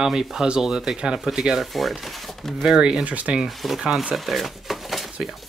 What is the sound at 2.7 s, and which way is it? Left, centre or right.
Speech, centre.